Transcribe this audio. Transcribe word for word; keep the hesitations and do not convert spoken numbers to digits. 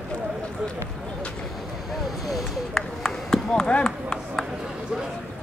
Come on, Ben.